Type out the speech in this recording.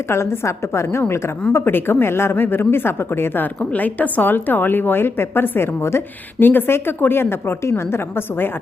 கலந்து சாப்பிட்டு பாருங்கள், உங்களுக்கு ரொம்ப பிடிக்கும். எல்லாருமே விரும்பி சாப்பிடக்கூடியதாக இருக்கும். லைட்டாக salt, olive oil, pepper சேரும்போது நீங்கள் சேர்க்கக்கூடிய அந்த ப்ரோட்டீன் வந்து ரொம்ப சுவை.